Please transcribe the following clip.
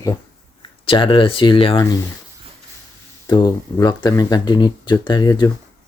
ચાર રસી લેવાની. તો બ્લોગ તમે કન્ટિન્યુ જોતા રહેજો.